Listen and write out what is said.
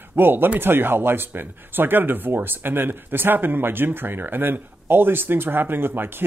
Well, let me tell you how life's been. So I got a divorce, and then this happened to my gym trainer, and then all these things were happening with my kids.